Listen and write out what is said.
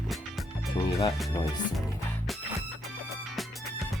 종이가 들어 있습니다.